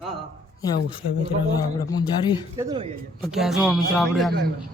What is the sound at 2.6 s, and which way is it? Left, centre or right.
Speech, centre.